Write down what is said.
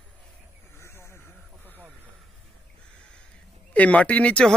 এই মাটির নিচে।